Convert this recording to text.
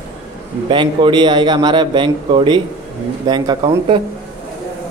Bank code ही आएगा हमारा, bank code ही, bank account.